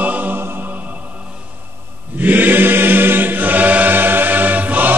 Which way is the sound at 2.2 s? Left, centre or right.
Right.